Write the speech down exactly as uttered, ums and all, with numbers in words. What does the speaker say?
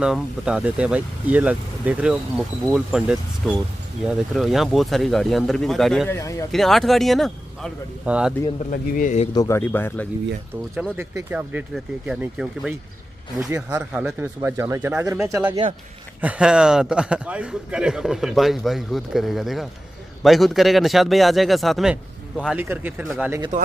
नाम बता देते हैं भाई। ये लग देख रहे हो मकबूल पंडित स्टोर, यहाँ देख रहे हो, यहाँ बहुत सारी गाड़ियाँ, अंदर भी गाड़ियाँ कितनी आठ गाड़ियाँ ना, आठ गाड़ियाँ, हाँ आधी अंदर लगी हुई है, एक दो गाड़ी बाहर लगी हुई है। तो चलो देखते हैं क्या अपडेट रहती है क्या नहीं, क्योंकि भाई मुझे हर हालत में सुबह जाना ही जाना। अगर मैं चला गया हाँ, तो भाई खुद करेगा, भाई भाई खुद करेगा, देखा भाई खुद करेगा, निशाद भाई आ जाएगा साथ में, तो हाल ही करके फिर लगा लेंगे। तो।